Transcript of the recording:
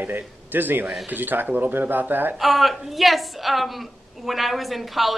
At Disneyland. Could you talk a little bit about that? Yes. When I was in college,